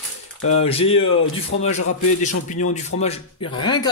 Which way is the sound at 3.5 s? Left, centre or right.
Centre.